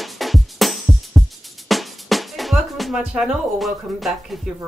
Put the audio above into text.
Welcome to my channel, or welcome back if you've